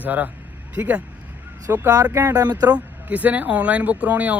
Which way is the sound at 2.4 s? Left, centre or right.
Right.